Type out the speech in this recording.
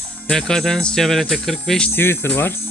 MK Dance CVRT 45 Twitter var.